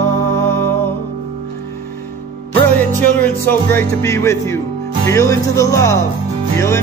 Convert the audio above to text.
Brilliant children, so great to be with you. Feel into the love. Feel